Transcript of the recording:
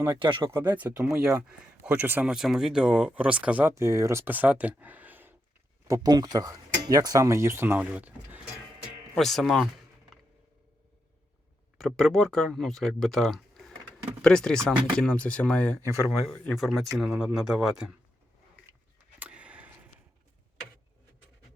Вона тяжко кладеться, тому я хочу саме в цьому відео розказати і розписати по пунктах, як саме її встановлювати. Ось сама приборка, ну це якби та пристрій сам, який нам це все має інформаційно надавати.